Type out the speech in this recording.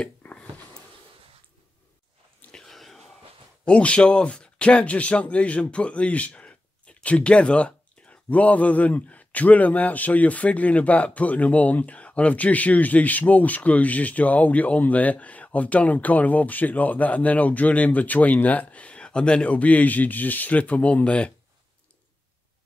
Also, I've countersunk these and put these together rather than drill them out so you're fiddling about putting them on. And I've just used these small screws just to hold it on there. I've done them kind of opposite like that, and then I'll drill in between that, and then it'll be easy to just slip them on there.